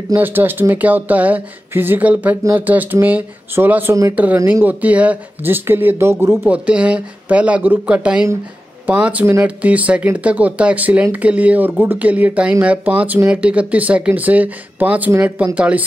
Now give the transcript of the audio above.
Fitness test में क्या होता है? Physical fitness test में 1600 मीटर रनिंग होती है, जिसके लिए दो ग्रुप होते हैं। पहला ग्रुप का time 5 minute 30 second तक होता है एक्सीलेंट के लिए, और गुड के लिए टाइम है 5 मिनट 31 सेकंड से 5 मिनट 45।